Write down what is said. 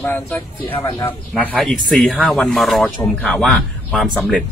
ประมาณสัก4-5 วันครับ นะคะ อีก 4-5 วันมารอชมค่ะว่าความสำเร็จ